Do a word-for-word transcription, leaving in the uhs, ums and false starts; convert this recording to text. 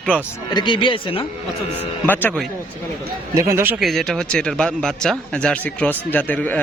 Cross. এটা কি বিয়ে আছে না বাচ্চা কই? দেখুন দর্শক, এই যেটা হচ্ছে এটার বা- বাচ্চা, জার্সি ক্রস জাতের।